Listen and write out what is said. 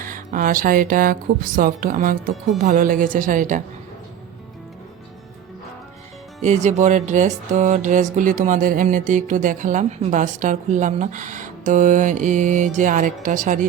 আর শাড়িটা খুব সফট, আমার তো খুব ভালো লেগেছে শাড়িটা। এই যে বরের ড্রেস, তো ড্রেসগুলি তোমাদের এমনিতেই একটু দেখালাম, বাসটা আর খুললাম না। তো এই যে আরেকটা শাড়ি।